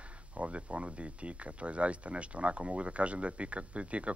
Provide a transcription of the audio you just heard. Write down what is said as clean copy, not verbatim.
ovde ponudi Tika. To je zaista nešto onako, mogu da kažem da je Tika.